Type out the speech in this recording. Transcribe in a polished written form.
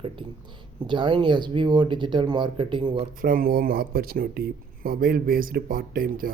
Marketing. Join SBO Digital Marketing work from home opportunity, mobile based part time job.